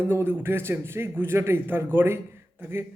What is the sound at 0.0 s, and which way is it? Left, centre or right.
Speech, right.